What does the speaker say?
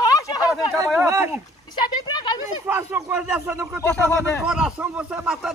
O cara vem trabalhar, tu. Isso é bem pra cá, Não faça uma coisa dessa não, que eu tô no coração, você mata.